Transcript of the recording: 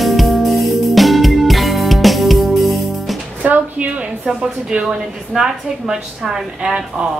So cute and simple to do, and it does not take much time at all.